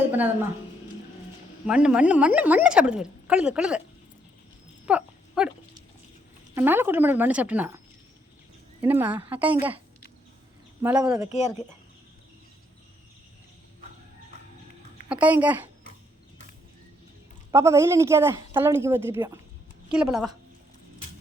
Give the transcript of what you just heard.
இது பண்ணாதம்மா. மண் மண் மண் மண் சாப்பிடுது பாரு. கழுது கழுது, போ ஓடு. நான் மேலே கூட்ட மாட்டேன். மண்ணு சாப்பிட்டேனா என்னம்மா? அக்கா எங்க? மழை வர வெக்கையாக இருக்குது. அக்கா எங்க? பாப்பா வெயிலில் நிற்காத, தலைவலிக்கு போய் திருப்பியும். கீழே போலாம் வா.